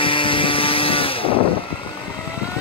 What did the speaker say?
(no speech)